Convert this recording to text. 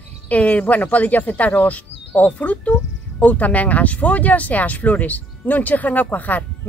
Bueno, pódelle afectar ao fruto ou tamén ás follas e ás flores. Non chegan a cuajar.